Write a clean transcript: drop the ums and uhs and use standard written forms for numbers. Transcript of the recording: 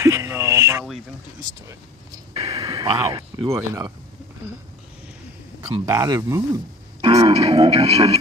No, I'm not leaving. Get used to it. Wow, you are in a combative mood.